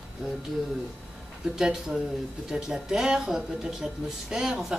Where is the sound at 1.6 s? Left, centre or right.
Centre.